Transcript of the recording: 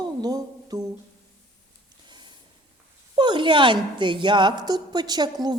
Золоту. Погляньте, як тут почаклували.